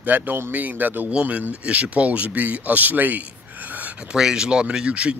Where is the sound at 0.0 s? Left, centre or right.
Right.